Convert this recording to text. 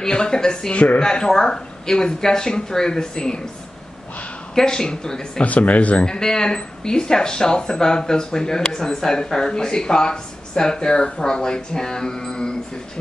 You look at the seams of that door, it was gushing through the seams. Wow. Gushing through the seams. That's amazing. And then we used to have shelves above those windows on the side of the fireplace. Music box sat up there for probably 10, 15